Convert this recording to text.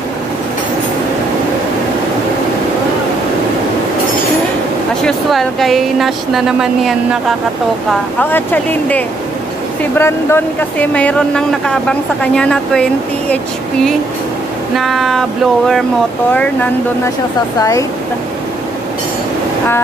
As usual, kay Nash na naman yan nakakatoka. Oh, actually hindi. Si Brandon kasi mayroon nang nakaabang sa kanya na 20 HP na blower motor. Nandun na siya sa site.